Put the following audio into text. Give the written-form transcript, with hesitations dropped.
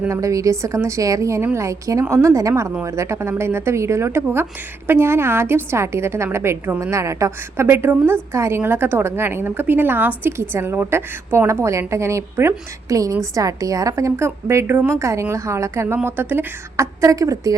നമ്മുടെ വീഡിയോസൊക്കെ ഒന്ന് ഷെയർ ചെയ്യാനും ലൈക്ക് ചെയ്യാനും ഒന്നും തന്നെ മറന്നു പോകരുത് കേട്ടോ. അപ്പോൾ നമ്മുടെ ഇന്നത്തെ വീഡിയോയിലോട്ട് പോകാം. ഇപ്പം ഞാൻ ആദ്യം സ്റ്റാർട്ട് ചെയ്തിട്ട് നമ്മുടെ ബെഡ്റൂമിൽ നിന്നാണ് കേട്ടോ. അപ്പോൾ ബെഡ്റൂമിൽ നിന്ന് കാര്യങ്ങളൊക്കെ തുടങ്ങുകയാണെങ്കിൽ നമുക്ക് പിന്നെ ലാസ്റ്റ് കിച്ചണിലോട്ട് പോണ പോലെയാണ് കേട്ടോ ഞാൻ എപ്പോഴും ക്ലീനിങ് സ്റ്റാർട്ട് ചെയ്യാറ്. അപ്പോൾ നമുക്ക് ബെഡ്റൂമും കാര്യങ്ങളും ഹാളൊക്കെ ആകുമ്പോൾ മൊത്തത്തിൽ അത്രയ്ക്ക് വൃത്തി.